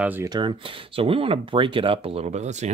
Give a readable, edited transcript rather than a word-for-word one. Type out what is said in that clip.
a turn. So we want to break it up a little bit. Let's see.